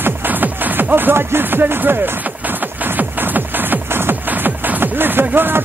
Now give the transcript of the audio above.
Outside Jim Steady Crew. Listen, going out.